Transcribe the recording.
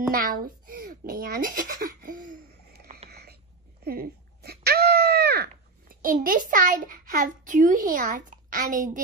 Mouse man. Ah! In this side have two hands, and in